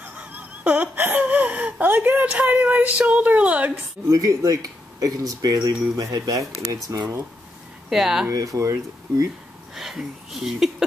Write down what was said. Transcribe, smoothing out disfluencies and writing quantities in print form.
Look at how tiny my shoulder looks. Look at, like, I can just barely move my head back and it's normal. Yeah. Move it forward.